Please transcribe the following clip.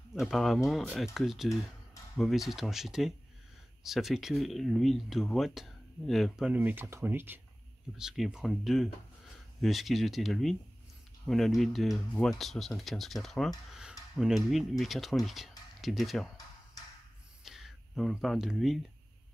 Apparemment, à cause de mauvaise étanchéité, ça fait que l'huile de boîte, pas le mécatronique, parce qu'il prend deux schizotés de l'huile. On a l'huile de boîte 75-80, on a l'huile mécatronique qui est différente. Là, on parle de l'huile.